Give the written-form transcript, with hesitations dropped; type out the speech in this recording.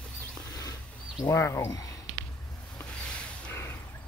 Wow.